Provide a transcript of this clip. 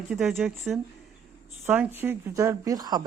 Gideceksin. Sanki güzel bir haber.